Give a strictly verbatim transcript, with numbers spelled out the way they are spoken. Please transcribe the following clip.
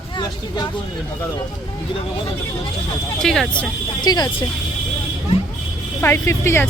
Plastic বার করে নেবে, ঢাকা দেওয়া। দিদিটাকে বলো এটা প্লাস্টিক। ঠিক আছে, ঠিক আছে। ফাইভ ফিফটি যাচ্ছে।